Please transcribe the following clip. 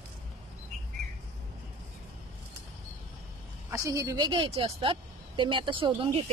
असे हिरवे घ्यायचे असतात, ते मी आता शोधून घेते.